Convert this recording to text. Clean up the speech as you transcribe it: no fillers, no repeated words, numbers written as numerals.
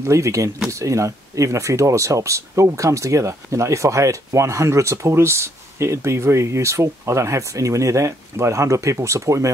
Leave again. It's, you know, even a few dollars helps. It all comes together. You know, if I had 100 supporters, it'd be very useful. I don't have anywhere near that. If I had 100 people supporting me